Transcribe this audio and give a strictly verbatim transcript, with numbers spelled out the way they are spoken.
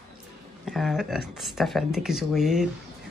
آه، التستاف عندك زوين.